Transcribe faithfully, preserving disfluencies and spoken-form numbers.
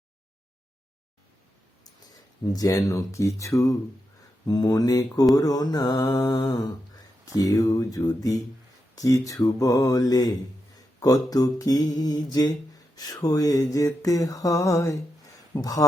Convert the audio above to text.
যেন কিছু মনে করো না, কেউ যদি কিছু বলে, কত কি যে সয়ে যেতে হয়।